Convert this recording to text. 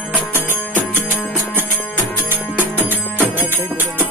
(no speech)